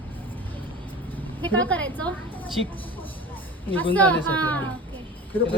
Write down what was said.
हे का करायचं? चीक निघून असं, जाण्यासाठी. हा, ओके.